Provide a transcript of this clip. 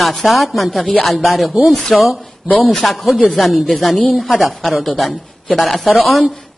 اسد منطقه البر حمص را با موشک‌های زمین به زمین هدف قرار دادند که بر اثر آن.